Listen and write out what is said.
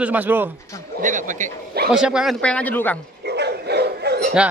Mas Bro. Dia nggak pakai. Oh siap Kang, pegang aja dulu Kang. Ya.